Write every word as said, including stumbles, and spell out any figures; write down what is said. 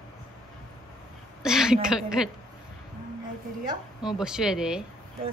考えて考えてるよ。もう募集やで。